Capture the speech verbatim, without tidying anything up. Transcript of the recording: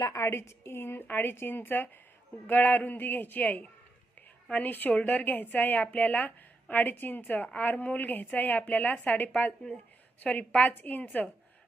अडीच इंच अडीच इंच गळा रुंदी घ्यायची आहे आणि शोल्डर घ्यायचा आहे आपल्याला अडीच इंच, आर्महोल घ्यायचा आहे आपल्याला साडेपाच सॉरी पाच इंच.